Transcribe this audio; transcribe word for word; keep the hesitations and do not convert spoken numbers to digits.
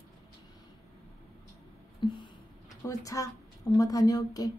어, 자, 엄마 다녀올게.